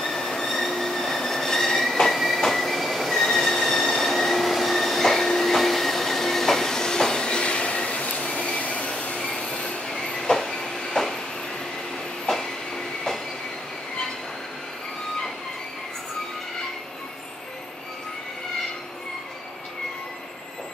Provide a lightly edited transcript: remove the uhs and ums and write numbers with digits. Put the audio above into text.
(no speech)